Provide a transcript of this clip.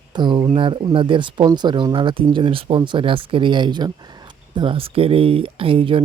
তো ওনাদের স্পন্সরে, ওনারা তিনজনের স্পন্সরে আজকের এই আয়োজন। তো আজকের এই আয়োজন।